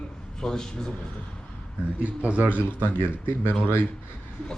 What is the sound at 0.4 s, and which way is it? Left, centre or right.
Speech, centre.